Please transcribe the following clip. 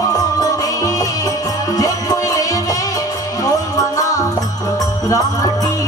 रे, जे कोई लेवे मोल मना मुख राम रटी।